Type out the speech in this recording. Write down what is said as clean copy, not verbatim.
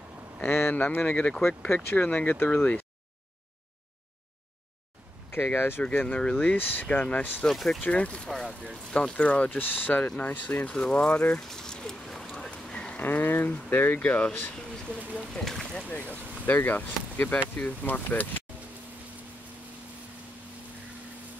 And I'm going to get a quick picture and then get the release. Okay guys, we're getting the release. Got a nice still picture. Don't throw it, just set it nicely into the water. And there he goes. He's going to be okay. Yep, there he goes. There he goes. Get back to you with more fish.